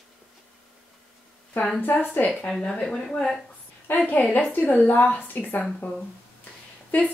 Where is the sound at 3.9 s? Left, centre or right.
Left.